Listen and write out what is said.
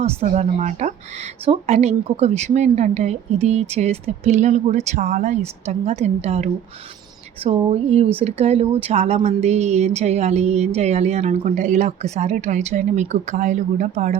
వస్తుంది అన్నమాట. So and ఇంకొక విషయం ఏంటంటే ఇది చేస్తే పిల్లలు కూడా చాలా ఇష్టంగా తింటారు. సో ఈ ఉసిరికాయలు చాలామంది ఏం చేయాలి ఏం చేయాలి అని అనుకుంటారు. ఇలా ఒక్కసారి ట్రై చేయండి, మీకు కాయలు కూడా పాడవు.